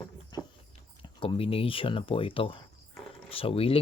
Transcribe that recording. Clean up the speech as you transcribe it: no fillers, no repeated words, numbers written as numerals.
Combination na po ito. Sa willing.